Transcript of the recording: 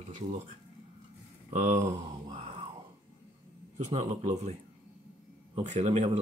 A little look. Oh, wow. Doesn't that look lovely? Okay, let me have a